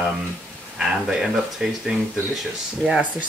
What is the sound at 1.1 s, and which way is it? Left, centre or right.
Speech, centre.